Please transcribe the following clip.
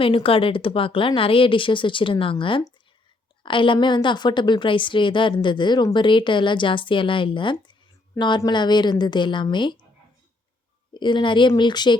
Menu card எடுத்து பார்க்கலாம். நிறைய டிஷ்ஷஸ் வச்சுருந்தாங்க. எல்லாமே வந்து அஃபோர்டபுள் ப்ரைஸ்லேயே தான் இருந்தது. ரொம்ப ரேட்டெல்லாம் ஜாஸ்தியெல்லாம் இல்லை, நார்மலாகவே இருந்தது எல்லாமே. இதில் நிறைய மில்க் ஷேக்.